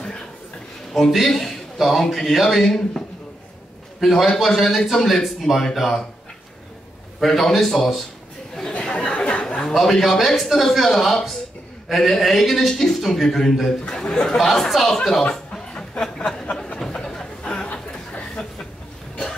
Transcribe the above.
Und ich, der Onkel Erwin, bin heute wahrscheinlich zum letzten Mal da, weil dann ist aus. Aber ich habe extra für Raabs eine eigene Stiftung gegründet. Passt auf drauf!